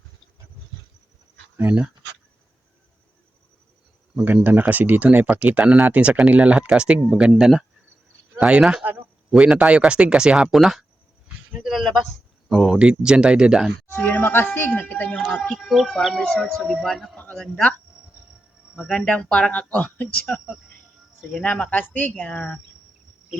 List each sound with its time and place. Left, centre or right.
1.5 s speech: right
4.4 s speech: right
13.8 s speech: left
15.4 s speech: centre
17.5 s speech: left
18.8 s speech: centre
21.4 s speech: centre